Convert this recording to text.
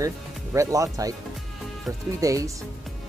Red Loctite for 3 days.